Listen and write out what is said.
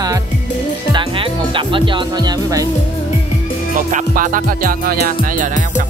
Đang hát một cặp ở trên thôi nha quý vị. Một cặp ba tấc ở trên thôi nha. Nãy giờ đang hát một cặp.